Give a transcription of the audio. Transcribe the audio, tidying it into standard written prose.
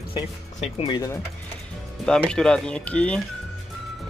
Sem comida, né? Dá uma misturadinha aqui.